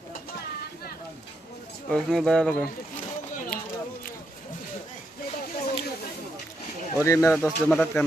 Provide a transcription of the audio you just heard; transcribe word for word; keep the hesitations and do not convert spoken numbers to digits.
और उसमें बड़ा लोग हैं। और ये मेरा दोस्त जो मदद करना।